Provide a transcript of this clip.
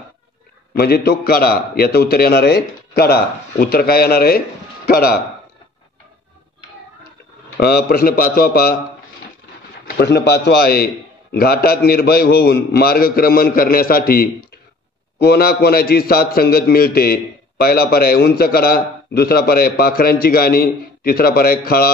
म्हणजे तो कडा. याचं उत्तर येणार आहे कडा. उत्तर काय येणार आहे? कडा. प्रश्न पाचवा पहा. प्रश्न पाचवा आहे, घाटात निर्भय होऊन मार्गक्रमण करण्यासाठी कोणाकोणाची साथ संगत मिळते? पहिला पर्याय उंच कडा, दुसरा पर्याय पाखरांची गाणी, तिसरा पर्याय खळा.